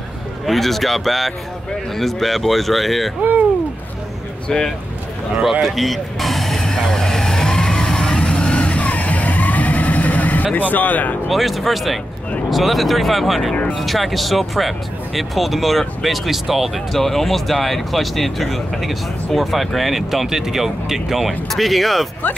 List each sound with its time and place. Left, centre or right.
0.5 s speech: centre
3.2 s speech: right
4.5 s speech: centre
5.4 s speech: centre
5.7 s vehicle: centre; by 11.1 s left
11.2 s speech: centre
21.3 s speech: centre